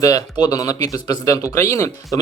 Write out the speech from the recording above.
Подано на підпис президенту України, то.